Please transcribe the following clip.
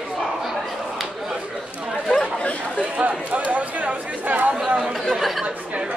I was gonna turn around, but I remember like scary.